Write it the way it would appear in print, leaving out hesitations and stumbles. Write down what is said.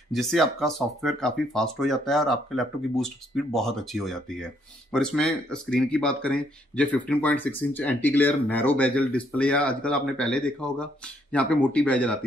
जिससे आपका सॉफ्टवेयर काफ़ी फास्ट हो जाता है और आपके लैपटॉप की बूस्ट स्पीड बहुत अच्छी हो जाती है। और इसमें स्क्रीन की बात करें, ये 15.6 inch anti glare narrow bezel display है। आजकल आपने पहले देखा होगा यहाँ पे मोटी बेजल आती।